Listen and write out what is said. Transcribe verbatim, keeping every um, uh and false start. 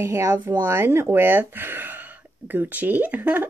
I have one with Gucci.